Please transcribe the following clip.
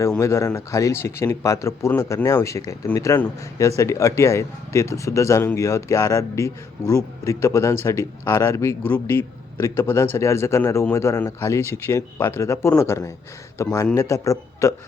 उमेदवारांना खालील शैक्षणिक पात्र पूर्ण करणे आवश्यक आहे. तर मित्रांनो, यासाठी अटी आहेत, ते सुद्धा जाणून घेऊयात की RRB group रिक्त पदांसाठी, RRB group D रिक्त पदांसाठी अर्ज करणाऱ्या उमेदवारांना खालील शैक्षणिक पात्रता पूर्ण करणे आहे. तर मान्यताप्राप्त.